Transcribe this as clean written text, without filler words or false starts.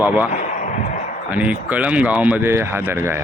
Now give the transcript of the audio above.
बाबा आणि कळंब गावामध्ये हा दर्गा आहे.